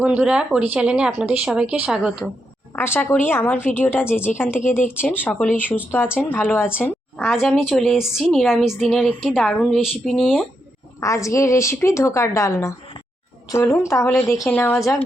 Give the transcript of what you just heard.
বন্ধুরা, পরিচালনে আপনাদের সবাইকে স্বাগত। আশা করি আমার ভিডিওটা যে যেখান থেকে দেখছেন সকলেই সুস্থ আছেন, ভালো আছেন। আজ আমি চলে এসেছি নিরামিষ দিনের একটি দারুণ রেসিপি নিয়ে। আজকের রেসিপি ধোকার ডালনা। চলুন তাহলে দেখে নেওয়া যাক।